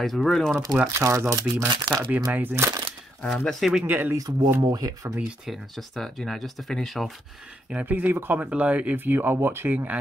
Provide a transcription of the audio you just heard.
We really want to pull that Charizard VMAX. That would be amazing. Let's see if we can get at least one more hit from these tins, just to, you know, just to finish off. You know, please leave a comment below if you are watching.